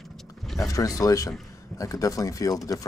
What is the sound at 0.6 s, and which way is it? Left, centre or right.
Speech, left.